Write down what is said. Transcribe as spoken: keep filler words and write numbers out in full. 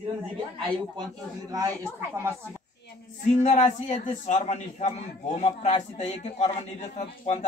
चिरञ्जीवी आयु पञ्चदीर्घायु यस्तो सिंह राशि यदि सर्वनिर्खम भौम प्राशित एक कर्म निरत पञ्च।